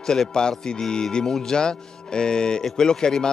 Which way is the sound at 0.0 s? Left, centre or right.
Centre.